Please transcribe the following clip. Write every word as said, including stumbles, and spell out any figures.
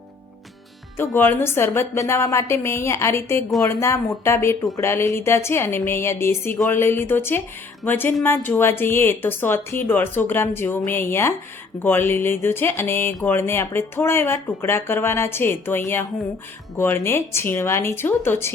તો ગોળનું શરબત બનાવવા માટે મેં અહીંયા આ રીતે ગોળના મોટા બે ટુકડા લઈ લીધા છે અને મેં અહીંયા દેશી ગોળ લઈ લીધો છે. વજનમાં જોવા જઈએ તો સોથી દોઢસો ગ્રામ જેવો મેં અહીંયા ગોળ લઈ લીધો છે અને ગોળને આપણે થોડા એવા ટુકડા કરવાના છે. તો અહીંયા હું ગોળને છીણવાની છું. તો.